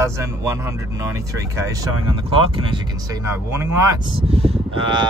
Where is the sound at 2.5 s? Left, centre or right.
Centre.